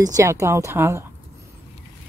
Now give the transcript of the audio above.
架高它了。